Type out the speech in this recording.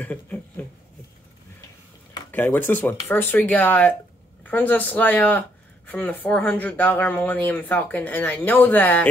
Okay, what's this one? First we got Princess Leia from the $400 Millennium Falcon, and I know that.